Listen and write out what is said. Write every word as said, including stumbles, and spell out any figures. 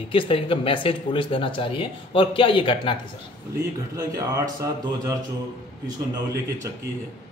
किस तरीके का मैसेज पुलिस देना चाह रही है और क्या ये घटना थी सर? ये घटना कि आठ सात दो हज़ार चौबीस को नवले के चक्की है।